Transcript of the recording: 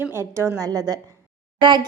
ഏറ്റവും നല്ലത്.